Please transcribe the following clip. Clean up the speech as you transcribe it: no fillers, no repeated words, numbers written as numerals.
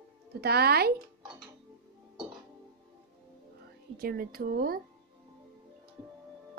Tutaj. Idziemy tu.